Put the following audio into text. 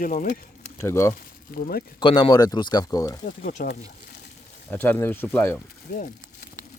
Zielonych Czego? Gumek? Konamore truskawkowe. Ja tylko czarne. A czarne wyszczuplają. Wiem.